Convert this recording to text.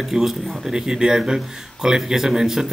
use. तो यहाँ पे देखिए desirable qualification mention.